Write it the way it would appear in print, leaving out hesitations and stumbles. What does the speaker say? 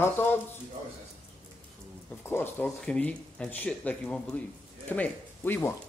Hot dogs? Of course, dogs can eat and shit like you won't believe. Come here. What do you want?